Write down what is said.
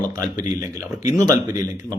താല്പര്യമില്ലെങ്കിൽ, അവർക്ക് ഇന്ന് താല്പര്യമില്ലെങ്കിൽ.